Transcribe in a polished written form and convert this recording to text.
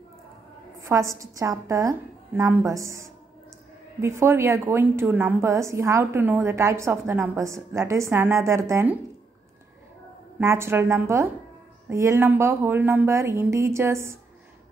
First chapter, numbers. Before we are going to numbers, you have to know the types of the numbers. That is none other than natural number, real number, whole number, integers,